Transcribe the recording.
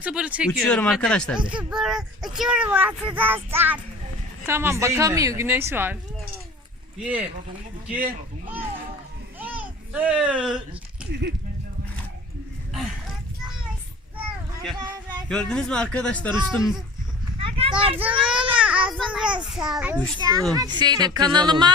YouTuber'ı çekiyorum. Uçuyorum Hadi. arkadaşlar de. Uçuyorum arkadaşlar. Tamam, bakamıyor, İzleyin beni. güneş var. 1, 2, 3. Gördünüz mü arkadaşlar, uçtum. Gördün mü arkadaşlar? Uçtum. Şeyde Çok güzel kanalıma.